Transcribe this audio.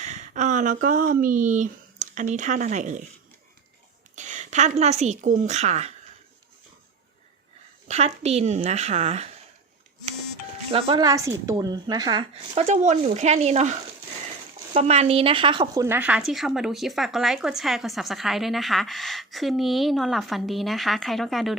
แล้วก็มีอันนี้ธาตุอะไรเอ่ย ธาตุราศีกุมค่ะ ธาตุดินนะคะ แล้วก็ราศีตุลนะคะ ก็จะวนอยู่แค่นี้เนาะ ประมาณนี้นะคะ ขอบคุณนะคะที่เข้ามาดูคลิปฝากกดไลค์กดแชร์กด subscribe ด้วยนะคะ คืนนี้นอนหลับฝันดีนะคะ ใครต้องการดู